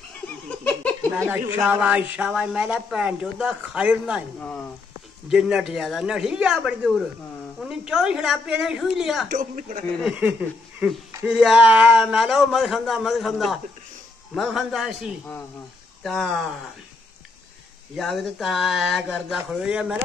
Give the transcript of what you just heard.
मैं शाबाश, शाबाश, मैं भैन चोदा खाई ओड़ना इन्नै। हां। जे नट्ठी जा तां नट्ठी जा बड़ी दूर। हां। उन्नी चौं छड़ापे ने छूही लेआ। फिर? फिर मैं ओह् मत खंदा, मत खंदा, मत खंदा इसी। हां, हां। तां जागत तां ऐ करदा खड़ोई गेआ, मैं।